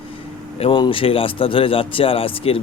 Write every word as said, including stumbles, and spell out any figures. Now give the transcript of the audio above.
এবং সেই রাস্তা ধরে যাচ্ছে। আর আজকের।